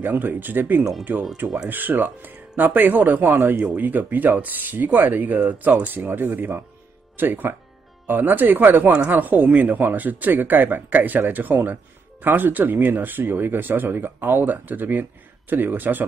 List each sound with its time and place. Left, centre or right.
0.0 s speech: right